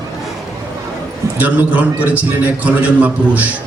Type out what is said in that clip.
জন্মগ্রহণ করেছিলেন এক ক্ষণজন্মা পুরুষ।